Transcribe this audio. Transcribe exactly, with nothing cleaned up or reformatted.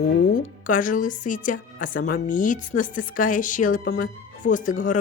Каже лисиця, а сама міцно стискає щелепами хвостик.